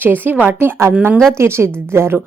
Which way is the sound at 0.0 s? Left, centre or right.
Right.